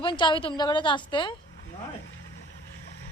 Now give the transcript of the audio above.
पण चावी तुमच्याकडेच असते. नाही.